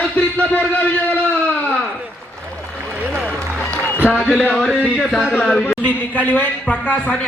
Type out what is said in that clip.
मैत्रीतला पोरगा विजय झाला. चांगल्यावरती चांगला विजय. निकाली होईल प्रकाश आणि.